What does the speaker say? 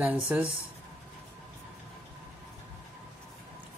Lenses.